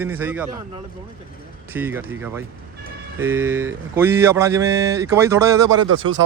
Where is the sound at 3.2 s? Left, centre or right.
Centre.